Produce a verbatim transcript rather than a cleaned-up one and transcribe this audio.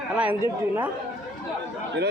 అన్న, ఎంత చెప్తున్నా?